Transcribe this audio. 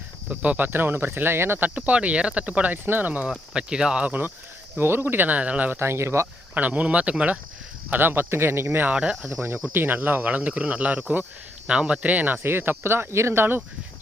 இப்போ பத்துனா ஒன்றும் பிரச்சனை இல்லை. ஏன்னா தட்டுப்பாடு, இற தட்டுப்பாடு ஆயிடுச்சுன்னா நம்ம பற்றி தான் ஆகணும். இப்போ ஒரு குட்டி தானே, அதனால் தாங்கிடுவா. ஆனால் 3 மாதத்துக்கு மேலே அதான் பத்துங்க என்றைக்குமே ஆடை. அது கொஞ்சம் குட்டி நல்லா வளர்ந்துக்கிறோம், நல்லாயிருக்கும். நான் பத்துறேன், நான் செய்தது தப்பு தான். இருந்தாலும்.